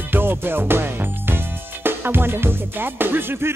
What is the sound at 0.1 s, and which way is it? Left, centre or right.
Music, right.